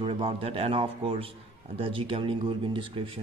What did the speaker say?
About that, and of course the Gcam link will be in description.